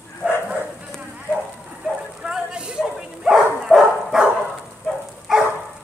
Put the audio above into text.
Well, I usually bring them in.